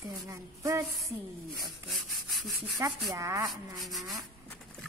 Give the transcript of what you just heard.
Dengan bersih. Oke, disikat ya anak-anak.